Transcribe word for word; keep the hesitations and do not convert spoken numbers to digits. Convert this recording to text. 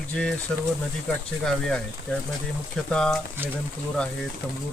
जे सर्व नदीकाठचे गावे आहेत, त्यामध्ये मुख्यतः मेदनकुलूर आहे, तमलूर.